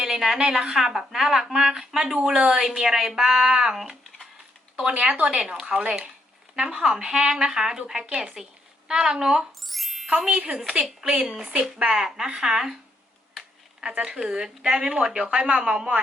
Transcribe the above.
เลยนะ ในราคาแบบน่ารักมาก มาดูเลยมีอะไรบ้าง ตัวเนี้ยตัวเด่นของเขาเลย น้ำหอมแห้งนะคะ ดูแพ็กเกจสิ น่ารักเนอะ เขามีถึง 10 กลิ่น 10 แบบนะคะ อาจจะถือได้ไม่หมดเดี๋ยวค่อยมาเมาท์มอย